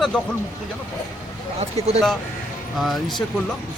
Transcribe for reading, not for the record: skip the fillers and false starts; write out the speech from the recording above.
দখলমুক্ত যেন করে। আজকে কোথায় ইসে করলাম।